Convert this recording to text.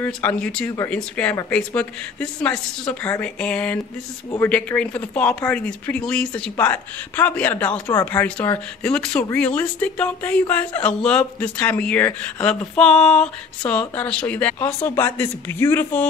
On YouTube or Instagram or Facebook. This is my sister's apartment, and this is what we're decorating for the fall party. These pretty leaves that she bought probably at a dollar store or a party store. They look so realistic, don't they, you guys? I love this time of year. I love the fall, so that'll show you that. Also bought this beautiful